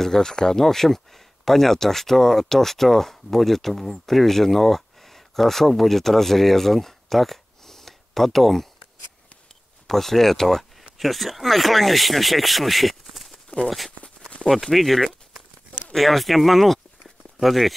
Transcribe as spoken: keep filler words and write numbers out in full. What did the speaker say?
Из горшка. Ну, в общем, понятно, что то, что будет привезено, горшок будет разрезан, так? Потом, после этого... Сейчас я наклонюсь на всякий случай. Вот. Вот, видели? Я вас не обманул. Смотрите.